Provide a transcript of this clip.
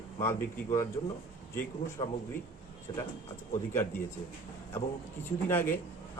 মাল বিক্রি করার জন্য যে কোনো সামগ্রী সেটা অধিকার দিয়েছে। এবং কিছুদিন আগে।